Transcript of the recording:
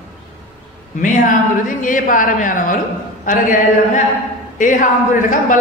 මේ හාමුදුරුවෝ ඉතින් ඒ පාරම යනවලු. අර ගෑනු ළමයා ඒ හාමුදුරුවෝ එනකම්.